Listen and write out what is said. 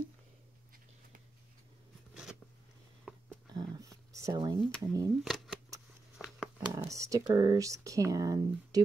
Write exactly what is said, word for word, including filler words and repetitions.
Uh, selling, I mean. Uh, stickers can